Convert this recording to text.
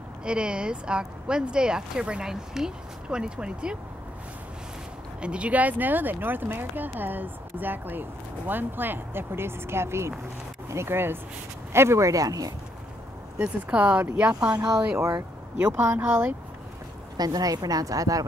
It is Wednesday, October 19th, 2022. And did you guys know that North America has exactly one plant that produces caffeine? And it grows everywhere down here. This is called Yaupon holly or Yaupon holly. Depends on how you pronounce it. I thought it